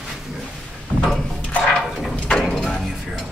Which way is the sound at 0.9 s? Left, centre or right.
Right.